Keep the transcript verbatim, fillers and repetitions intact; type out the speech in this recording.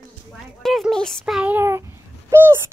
Of me, spider. Please.